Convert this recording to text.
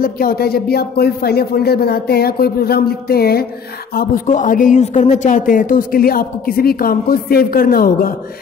मतलब क्या होता है, जब भी आप कोई फाइल या फोल्डर बनाते हैं या कोई प्रोग्राम लिखते हैं, आप उसको आगे यूज़ करना चाहते हैं तो उसके लिए आपको किसी भी काम को सेव करना होगा।